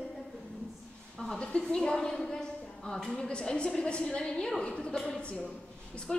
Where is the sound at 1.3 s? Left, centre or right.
Centre.